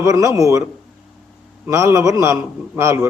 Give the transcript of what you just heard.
நபர்னா மூவர், நாலு நபர் நால்வர்.